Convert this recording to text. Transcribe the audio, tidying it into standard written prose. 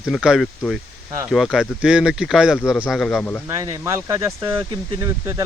काय विकतोय किंवा काय, तर ते नक्की काय झालं जरा सांगाल का आम्हाला? नाही नाही, माल का जास्त किमतीने विकतोय. त्याला.